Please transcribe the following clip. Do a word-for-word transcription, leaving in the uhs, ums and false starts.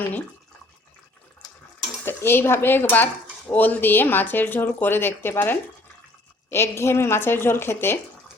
তো এইভাবে একবার ওল দিয়ে মাছের ঝোল করে দেখতে পারেন, একঘেয়েমি মাছের ঝোল খেতে।